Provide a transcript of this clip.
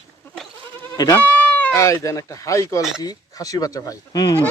এটা? এই দেন একটা হাই কোয়ালিটি খাসি বাচ্চা ভাই।